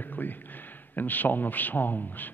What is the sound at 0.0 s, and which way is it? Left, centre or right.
A man's voice, left.